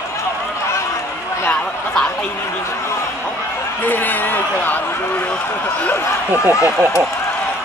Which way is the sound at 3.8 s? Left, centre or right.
Left.